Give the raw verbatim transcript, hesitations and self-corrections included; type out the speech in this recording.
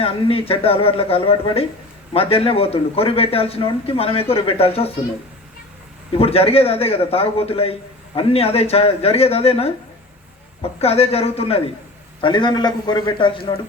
అన్ని చెడ్డ అలవాట్లకు అలవాటు పడి మధ్యలోనే పోతుండు. కొరి పెట్టాల్సిన వాడికి మనమే కొరి పెట్టాల్సి వస్తున్నది. ఇప్పుడు జరిగేది అదే కదా, తాగుబోతులై అన్నీ అదే జరిగేది అదేనా? పక్క అదే జరుగుతున్నది. తల్లిదండ్రులకు కొరి పెట్టాల్సిన వాడు.